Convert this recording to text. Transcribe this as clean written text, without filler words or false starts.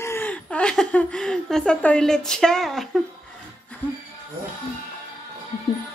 Nasa toilet siya.